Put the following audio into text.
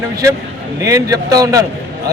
విషయం నేను చెప్తా ఉన్నాను.